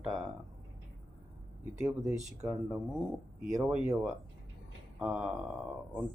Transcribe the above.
ద్వితీయోపదేశకాండము 20వ.